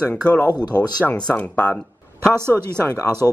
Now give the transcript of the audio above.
整颗老虎头向上扳。它设计上有个阿收。